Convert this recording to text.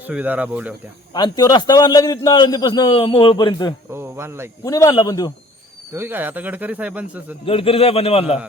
सुविधा राबवल्या होत्या. आणि तो रस्ता बांधला की तिथनं आळंदीपासून मोहोळपर्यंत? हो, बांधलाय की. कुणी बांधला पण तो? तोही काय आता गडकरी साहेबांच. गडकरी साहेबांनी बांधला.